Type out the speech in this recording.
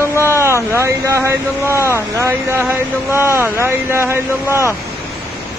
La ilahe illallah, la ilahe illallah, la ilahe illallah.